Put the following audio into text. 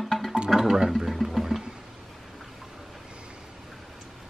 All right, big boy.